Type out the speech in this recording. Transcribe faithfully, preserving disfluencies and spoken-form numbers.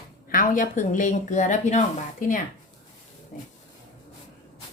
เฮาอย่าพึ่งเลงเกลือแล้วพี่น้องบาดที่เนี่ย